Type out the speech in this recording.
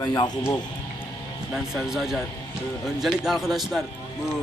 Ben Yakup Ok. Ben Fevzi Acar. Öncelikle arkadaşlar bu